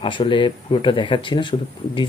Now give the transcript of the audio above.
আসলে পুরোটা দেখাচ্ছি না, শুধু।